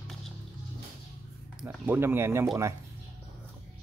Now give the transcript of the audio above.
Đấy, 400.000 nha bộ này.